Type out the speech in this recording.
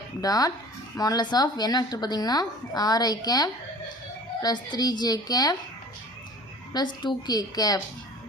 Dot modulus of n vector பார்த்தீங்கன்னா 6i cap plus 3j cap plus 2k cap.